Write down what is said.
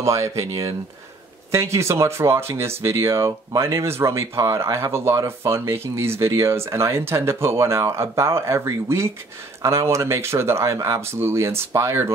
My opinion. Thank you so much for watching this video. My name is Rummy Pod. I have a lot of fun making these videos, and I intend to put one out about every week, and I want to make sure that I am absolutely inspired.